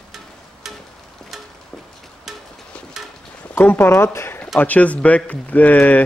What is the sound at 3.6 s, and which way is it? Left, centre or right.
Speech, left.